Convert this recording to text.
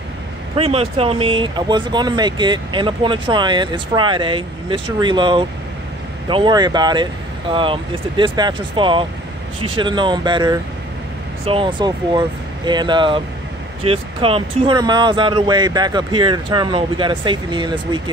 Pretty much telling me I wasn't going to make it. Ain't no point of trying. It's Friday. You missed your reload. Don't worry about it. It's the dispatcher's fault. She should have known better. So on and so forth. And just come 200 miles out of the way back up here to the terminal. We got a safety meeting this weekend.